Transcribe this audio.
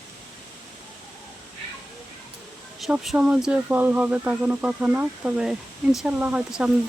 সব সময় যে ফল হবে তা কোনো কথা না, তবে ইনশাল্লাহ হয়তো সামনে।